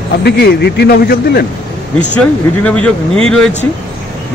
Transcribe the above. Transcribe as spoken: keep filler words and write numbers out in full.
আপনি কি রিটিন অভিযোগ দিলেন? নিশ্চয়ই রিটিন অভিযোগ নিয়েই রয়েছি।